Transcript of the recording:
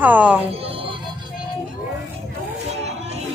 ทอง